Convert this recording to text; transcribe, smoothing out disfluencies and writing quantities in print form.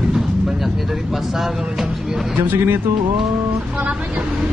Banyaknya dari pasar kalau jam segini. Jam segini itu, oh. Sekolah mah jam.